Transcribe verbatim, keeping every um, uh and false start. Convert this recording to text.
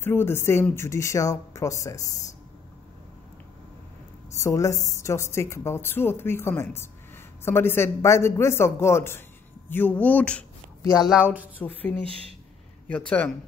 Through the same judicial process. So let's just take about two or three comments. Somebody said, by the grace of God, you would be allowed to finish your term.